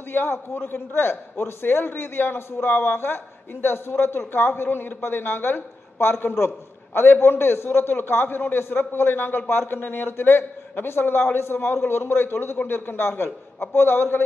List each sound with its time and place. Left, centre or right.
0.1 s a man's voice: left